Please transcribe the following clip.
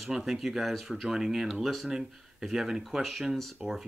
Just want to thank you guys for joining in and listening. If you have any questions or if